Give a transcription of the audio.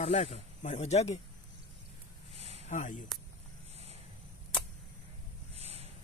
Like, mari wajage. Hayo.